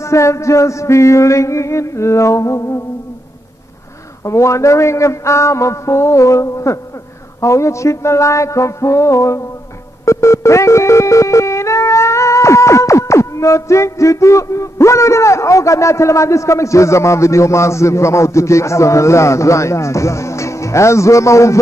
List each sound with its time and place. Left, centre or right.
0.0 s music: left
4.2 s music: left